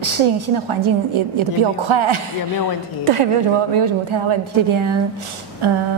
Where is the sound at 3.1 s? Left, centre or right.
Right.